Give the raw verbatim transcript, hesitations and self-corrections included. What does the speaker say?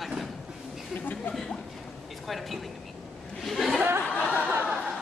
Like them. He's quite appealing to me.